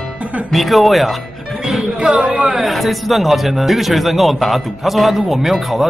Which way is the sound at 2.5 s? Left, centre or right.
Centre.